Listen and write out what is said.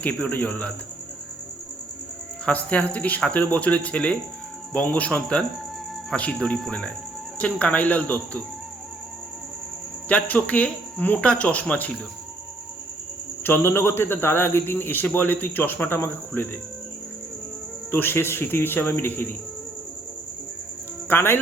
কেঁপে ওঠে জল্লাদ। হাসতে হাসতে একটি 17 বছরের ছেলে বঙ্গ সন্তান ফাঁসির দড়ি পড়ে নেয়। কানাইলাল দত্ত, যার চোখে মোটা চশমা ছিল। চন্দননগর থেকে তার দাদা আগের দিন এসে বলে, তুই চশমাটা আমাকে খুলে দে, তোর শেষ স্মৃতি হিসাবে আমি রেখে দিই। কানাইলাল।